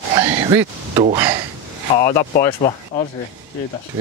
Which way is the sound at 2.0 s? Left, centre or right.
Centre.